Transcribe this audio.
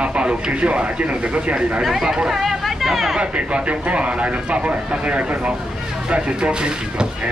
百六收少啊，来这两个阁请你来200块来，200块白大中块啊，来200块来，大家来看吼，再是多添几个。